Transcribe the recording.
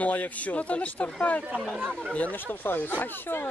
Ну а якщо Ну то не штовхайте мене. Я не штовхаюся. А що ви?